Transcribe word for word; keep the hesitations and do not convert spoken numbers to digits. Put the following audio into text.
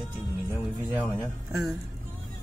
Chị gửi cho em cái video này nhá. Ừ.